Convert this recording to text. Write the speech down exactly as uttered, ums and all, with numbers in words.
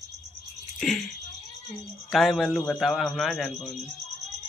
काय मल्लू बतावा, हम ना जान पाऊंगी।